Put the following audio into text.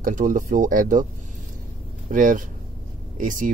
Control the flow at the rear AC.